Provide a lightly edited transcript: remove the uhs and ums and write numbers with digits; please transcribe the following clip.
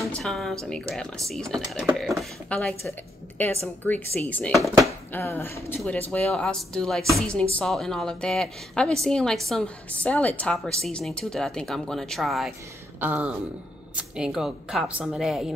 Sometimes, let me grab my seasoning out of here. I like to add some Greek seasoning to it as well. I'll do like seasoning salt and all of that. I've been seeing like some salad topper seasoning too that I think I'm gonna try and go cop some of that.